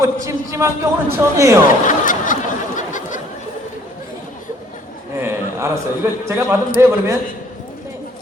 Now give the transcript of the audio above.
찜찜한 경우는 처음이에요. 예, 알았어요. 이거 제가 받으면 돼요, 그러면?